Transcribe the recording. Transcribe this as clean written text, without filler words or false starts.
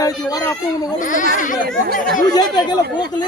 ওরা কোনো বুঝাইতে গেলে বকলে।